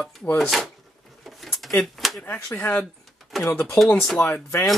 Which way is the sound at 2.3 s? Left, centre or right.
Left.